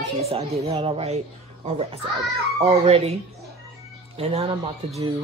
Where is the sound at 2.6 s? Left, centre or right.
Centre.